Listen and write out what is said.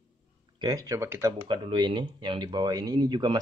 Oke, coba kita buka dulu ini yang di bawah ini. Ini juga masih.